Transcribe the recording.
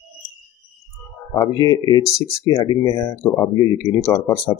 अब ये H6 की हेडिंग में है तो अब ये यकीनी तौर पर सब।